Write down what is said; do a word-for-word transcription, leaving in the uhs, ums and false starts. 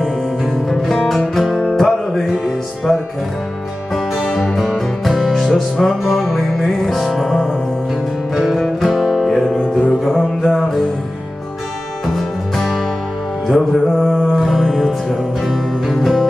Parovi iz parka, što smo mogli mi smo jedno drugom dali dobro jutro.